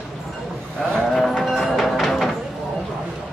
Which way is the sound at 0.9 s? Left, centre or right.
Centre.